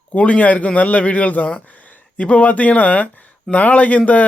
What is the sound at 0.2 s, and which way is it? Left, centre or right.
Speech, left.